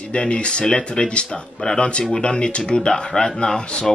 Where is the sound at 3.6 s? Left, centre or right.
Left.